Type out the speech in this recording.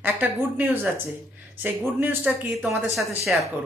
একটা good news আছে, সেই গুড নিউজটা কি তোমাদের সাথে শেয়ার করব।